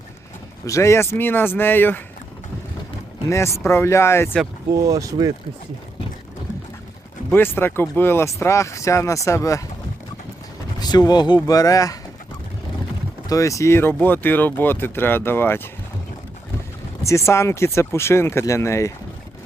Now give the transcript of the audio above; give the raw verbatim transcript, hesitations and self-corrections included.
Вже Ясміна з нею не справляється по швидкості. Бистра кобила, страх, вся на себе всю вагу бере. Тобто їй роботи і роботи треба давати. Ці санки — це пушинка для неї.